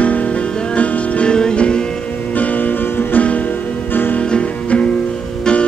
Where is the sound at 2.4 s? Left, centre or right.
Left.